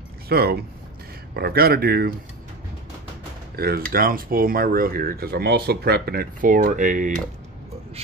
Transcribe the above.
So what I've got to do is downspool my reel here, because I'm also prepping it for a